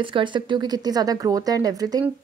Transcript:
कर सकते हो कि कितनी ज़्यादा ग्रोथ है एंड एवरीथिंग।